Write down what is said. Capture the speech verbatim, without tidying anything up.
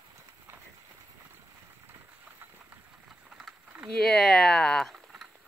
Yeah.